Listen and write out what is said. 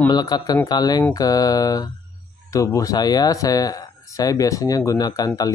Melekatkan kaleng ke tubuh saya biasanya gunakan tali.